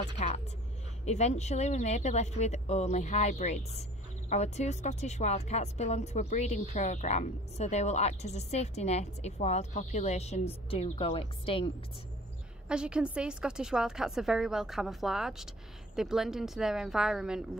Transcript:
Wildcat. Eventually we may be left with only hybrids. Our two Scottish wildcats belong to a breeding programme, so they will act as a safety net if wild populations do go extinct. As you can see, Scottish wildcats are very well camouflaged. They blend into their environment.